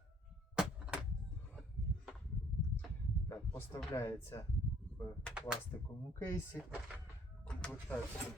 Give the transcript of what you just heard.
Так, поставляється в пластиковому кейсі. В комплектацію.